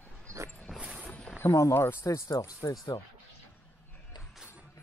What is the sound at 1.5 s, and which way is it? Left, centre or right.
Speech, left.